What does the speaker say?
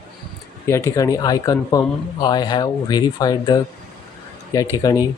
या ठिकाणी "I confirm I have verified the" या ठिकाणी.